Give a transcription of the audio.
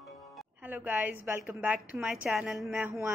Hello guys, welcome back to my channel. मैं हूं।